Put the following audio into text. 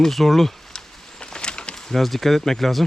Zorlu. Biraz dikkat etmek lazım.